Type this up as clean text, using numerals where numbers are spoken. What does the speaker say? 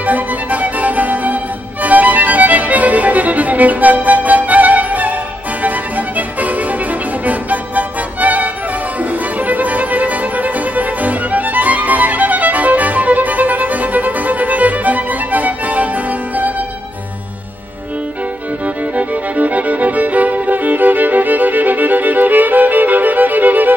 (no speech)